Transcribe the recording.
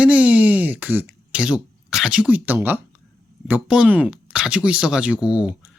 그 계속 가지고 있던가? 몇 번 가지고 있어가지고.